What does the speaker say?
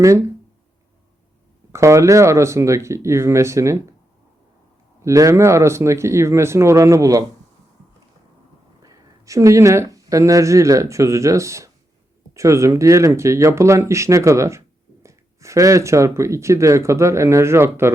KL arasındaki ivmesinin LM arasındaki ivmesinin oranını bulalım. Şimdi yine enerjiyle çözeceğiz. Çözüm. Diyelim ki yapılan iş ne kadar? F çarpı 2D kadar enerji aktarıldı.